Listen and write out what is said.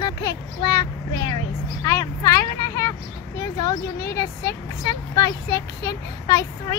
To pick blackberries. I am 5.5 years old. You need a 6 inch by 6 inch by 3.